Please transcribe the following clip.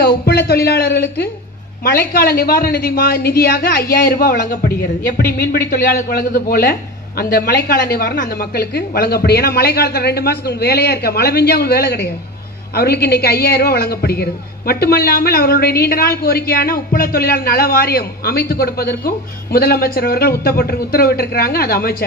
உப்பள தொழிலாளர்களுக்கு மழைக்கால நிவாரண நிதியாக 5000 ரூபாய் வழங்கப்படுகிறது. எப்படி மீன்பிடி தொழிலாளருக்கு வழங்குவது போல அந்த மழைக்கால நிவாரணம் அந்த மக்களுக்கு வழங்கப்படும். ஏன்னா மழைக்காலத்தில் 2 மாசத்துக்கு வேலையா இருக்க, மழை பெஞ்சா அவங்களுக்கு வேலை கிடையாது. அவர்களுக்கு இன்னைக்கு 5000 ரூபாய் வழங்கப்படுகிறது. மட்டுமல்லாமல் அவர்களுடைய நீண்ட நாள் கோரிக்கையான உப்பள தொழிலாளர் நல வாரியம் அமைத்துக் கொடுப்பதற்கும் முதலமைச்சர் அவர்கள் உத்தரவிட்டிருக்கிறாங்க. அது அமைச்சர்.